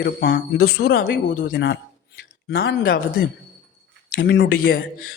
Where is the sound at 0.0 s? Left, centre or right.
Left.